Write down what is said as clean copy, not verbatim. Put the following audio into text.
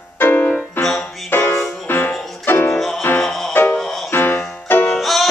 Don't be no fool, come along, come along.